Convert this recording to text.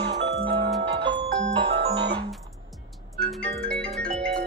(no speech)